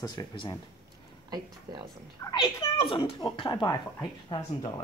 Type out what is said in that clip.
This represent? 8,000. 8,000? What could I buy for $8,000?